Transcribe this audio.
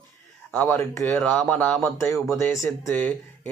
அவருக்கு ராமநாமத்தை உபதேசித்து.